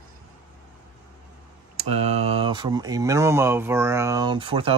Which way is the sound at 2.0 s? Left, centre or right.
Centre.